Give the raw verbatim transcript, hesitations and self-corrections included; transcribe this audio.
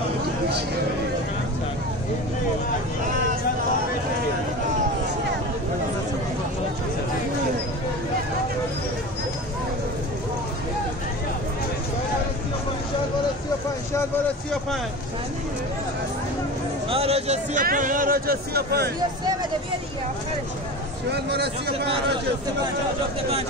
شلوار سی و پنج، شلوار سی و پنج، حراج سی و پنج، سی و سه بده بیا دیگه آخرشه. شلوار سی و پنج، حراج سی و پنج.